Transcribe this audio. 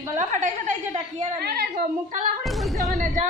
গলা ফাটাই ফাটাই যে ডাকিয়ার আমি। আরে গো, মুখ কালা করি বইছো কেনে? যাও।